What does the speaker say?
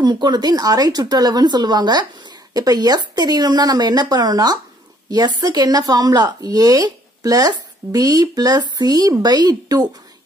முக்கோணத்தின் அரை சுற்றளவுன்னு சொல்லுவாங்க. இப்ப எஸ் தெரியணும்னா நம்ம என்ன பண்ணணும்னா எஸ்க்கு என்ன formula? A plus B plus C by 2.